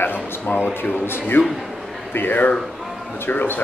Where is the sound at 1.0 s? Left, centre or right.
Left.